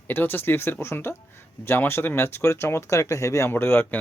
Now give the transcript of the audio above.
এটা হচ্ছে স্লিভসের পোর্শনটা, জামার সাথে ম্যাচ করে চমৎকার একটা heavy embroidery work.